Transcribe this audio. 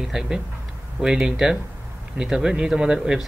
থাকবে, ওই লিঙ্কটা নিতে হবে। নিয়ে তোমাদের।